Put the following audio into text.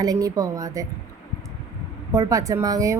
കലങ്ങി പോവാതെ. അപ്പോൾ പച്ചമാങ്ങയും.